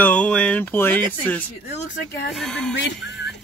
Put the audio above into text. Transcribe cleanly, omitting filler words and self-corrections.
Going places. It looks like it hasn't been made.